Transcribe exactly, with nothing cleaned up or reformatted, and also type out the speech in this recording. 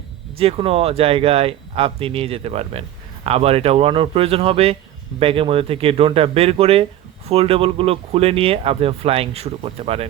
যে কোনো জায়গায় আপনি নিয়ে যেতে পারবেন। আবার এটা উড়ানোর প্রয়োজন হবে, ব্যাগের মধ্যে থেকে ড্রোনটা বের করে ফোল্ডেবলগুলো খুলে নিয়ে আপনি ফ্লাইং শুরু করতে পারেন।